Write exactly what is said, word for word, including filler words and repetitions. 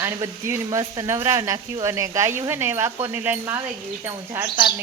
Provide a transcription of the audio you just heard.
આને બધું મસ્ત નવરાવી નાખ્યું અને ગાયું હે ને એ વાકોરની લાઈનમાં આવી ગયું, ત્યાં હું ઝાડતાર.